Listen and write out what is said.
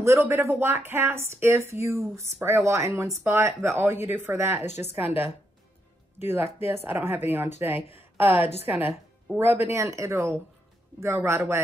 A little bit of a white cast if you spray a lot in one spot, but all you do for that is just kind of do like this. I don't have any on today. Just kind of rub it in. It'll go right away.